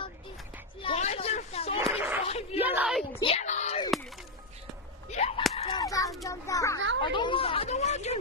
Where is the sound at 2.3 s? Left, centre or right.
Left.